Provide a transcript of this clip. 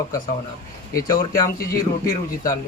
कसा होणार? याच्यावरती आमची जी रोटी रोजी चालली.